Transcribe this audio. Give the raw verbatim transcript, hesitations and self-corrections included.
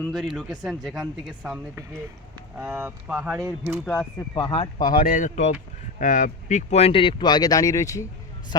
সুন্দরী লোকেশন, যেখান থেকে সামনে থেকে আহ, পাহাড়ের ভিউটা আসছে। পাহাড় পাহাড়ের টপ পিক পয়েন্টের একটু আগে দাঁড়িয়ে রয়েছি।